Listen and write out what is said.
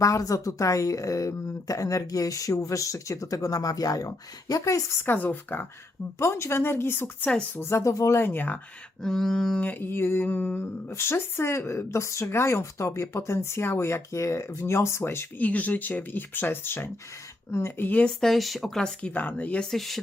Bardzo tutaj te energie sił wyższych Cię do tego namawiają. Jaka jest wskazówka? Bądź w energii sukcesu, zadowolenia. Wszyscy dostrzegają w Tobie potencjały, jakie wniosłeś w ich życie, w ich przestrzeń. Jesteś oklaskiwany, jesteś